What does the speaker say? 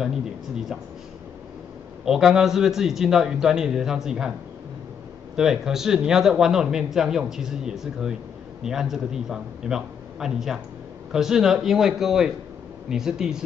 端链接自己找。我刚刚是不是自己进到云端链接上自己看？对不对？可是你要在 OneNote 里面这样用，其实也是可以。你按这个地方有没有？按一下。可是呢，因为各位你是第一次。